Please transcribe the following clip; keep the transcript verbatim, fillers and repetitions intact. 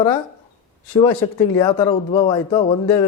ಶಿವಶಕ್ತಿಗಳು ಯಾವ ಥರ ಉದ್ಭವ ಆಯಿತೋ ಒಂದೇ.